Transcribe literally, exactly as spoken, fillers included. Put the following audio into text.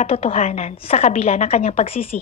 Katotohanan sa kabila ng kanyang pagsisisi.